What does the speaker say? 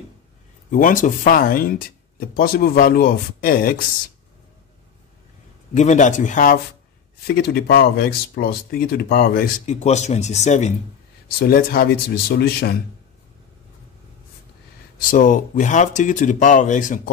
We want to find the possible value of x given that we have 3 to the power of x plus 3 to the power of x equals 27. So let's have it to be solution. So we have 3 to the power of x in